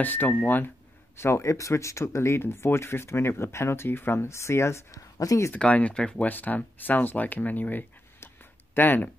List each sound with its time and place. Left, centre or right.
0.0 s speech: left
1.1 s speech: left
4.9 s speech: left
5.5 s speech: left
6.2 s speech: left